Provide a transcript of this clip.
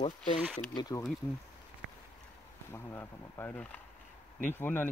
Westbank sind Meteoriten. Machen wir einfach mal beide. Nicht wundern,